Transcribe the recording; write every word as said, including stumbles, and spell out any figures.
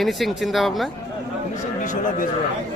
Finishing চিন্তা ভাবনা? Finishing বিশ হলে বেচবো।